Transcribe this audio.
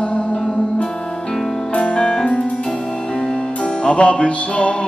Above his own.